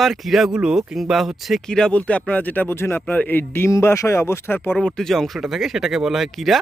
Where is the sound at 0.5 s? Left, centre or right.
Centre.